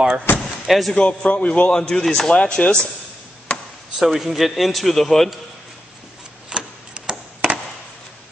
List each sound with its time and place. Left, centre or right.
0.4 s door: centre
0.9 s a man's voice: left
1.7 s a man's voice: centre
2.3 s a man's voice: left
4.0 s a man's voice: centre
6.5 s tick-tock: centre